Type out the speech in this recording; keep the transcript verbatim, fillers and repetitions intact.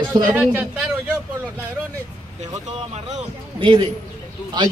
Mire, hay